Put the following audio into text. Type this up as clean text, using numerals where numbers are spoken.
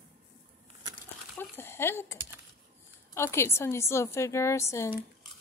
What the heck? I'll keep some of these little figures and